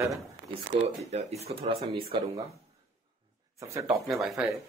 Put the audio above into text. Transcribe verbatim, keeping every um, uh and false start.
इसको इसको थोड़ा सा मिस करूंगा। सबसे टॉप में वाईफाई है।